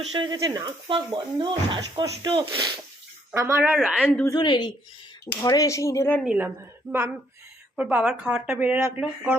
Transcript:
হয়ে গেছে, নাক ফাক বন্ধ, শ্বাসকষ্ট আমার আর রায়ান দুজনেরই। ঘরে এসে ইনহেলার নিলাম। ওর বাবার খাবারটা বেড়ে রাখলো। গরম।